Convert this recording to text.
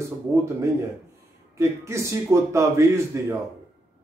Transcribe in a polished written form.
सबूत नहीं है कि किसी को तावीज़ दिया हो।